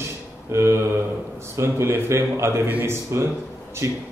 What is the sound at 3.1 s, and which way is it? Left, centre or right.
Speech, right.